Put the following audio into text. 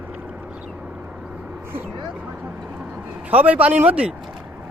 সবাই পানির মধ্যে।